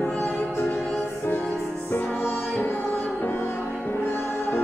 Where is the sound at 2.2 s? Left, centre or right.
Left.